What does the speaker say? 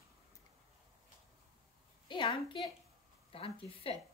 E anche tanti effetti.